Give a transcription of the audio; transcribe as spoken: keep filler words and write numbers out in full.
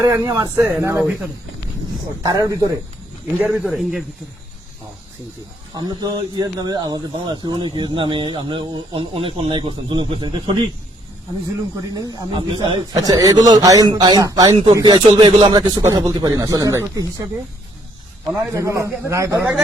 নিয়ে মারছে না ওই ভিতরে। তারের ভিতরে, ইন্ডিয়ার ভিতরে। ইন্ডিয়ার ভিতরে। ও, চিনছি। আমরা তো ইয়ের নামে, আমাদের বাংলাদেশের অনেকের নামে আপনি অ- অনেক অন্যায় করছেন, জুলুম করছেন, এটা সঠিক? আমি জুলুম করি নাই, আমি আপনি- বিচার আচ্ছা, এগুলো আইন আইন আইন প্রক্রিয়ায় চলবে, এগুলো আমরা কিছু কথা বলতে পারি না। চলেন ভাই। বিচারপতি হিসাবে ওনারই রায়।